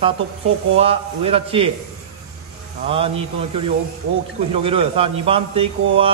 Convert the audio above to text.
さあトップ走行は上田千。さあ2位との距離を大きく広げる。さあ2番手以降は。